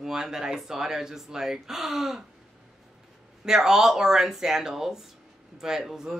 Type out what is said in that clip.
One that I saw, I was just like, they're all Oran sandals, but